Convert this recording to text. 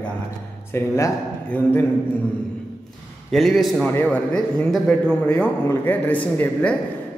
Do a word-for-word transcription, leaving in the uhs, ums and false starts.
சரிங்களா? இது வந்து எலிவேஷனோடய வருது. இந்த பெட்ரூம்லேயும் உங்களுக்கு ட்ரெஸ்ஸிங் டேபிள்.